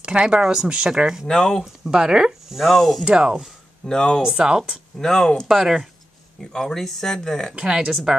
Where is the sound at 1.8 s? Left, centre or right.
Centre.